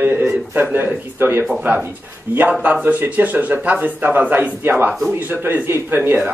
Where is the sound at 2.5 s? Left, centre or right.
Right.